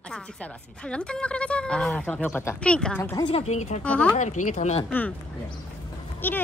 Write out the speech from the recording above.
아침 식사하러 왔습니다. 설렁탕 먹으러 가자. 아, 정말 배고팠다. 그러니까. 잠깐 한 시간 비행기 타고 사람이 비행기 타면. 응. 네. 일요일.